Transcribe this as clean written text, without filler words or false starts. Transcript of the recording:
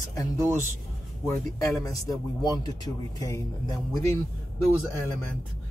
And those were the elements that we wanted to retain. And then within those elements,